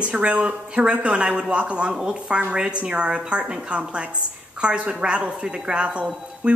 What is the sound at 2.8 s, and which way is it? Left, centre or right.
A woman's voice, right.